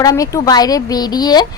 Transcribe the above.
আমি একটু বাইরে বেরিয়ে।